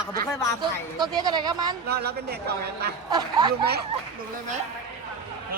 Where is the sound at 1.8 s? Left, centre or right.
Right.